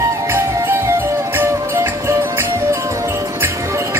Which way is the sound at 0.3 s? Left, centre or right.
Right.